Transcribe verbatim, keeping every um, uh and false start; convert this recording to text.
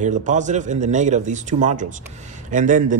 Here, the positive and the negative of these two modules. And then the